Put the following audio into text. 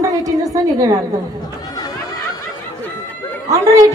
Under 18 जस्तो नि केटाहरू त। अन्डर।